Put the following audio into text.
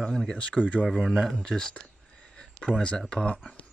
I'm going to get a screwdriver on that and just prise that apart.